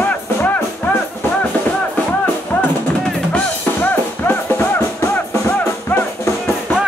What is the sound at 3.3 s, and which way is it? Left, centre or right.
Music, left.